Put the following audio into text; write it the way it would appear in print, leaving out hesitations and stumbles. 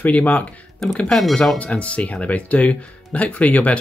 3DMark, then we'll compare the results and see how they both do, and hopefully you'll be able to